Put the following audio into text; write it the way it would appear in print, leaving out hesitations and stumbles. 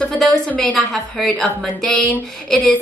So for those who may not have heard of Mondaine, it is